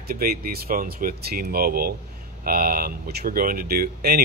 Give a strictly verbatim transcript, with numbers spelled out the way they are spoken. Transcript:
Activate these phones with T-Mobile, um, which we're going to do anyway.